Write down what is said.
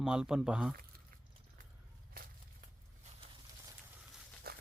माल पण पहा.